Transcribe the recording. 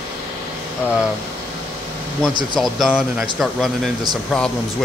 Once it's all done and I start running into some problems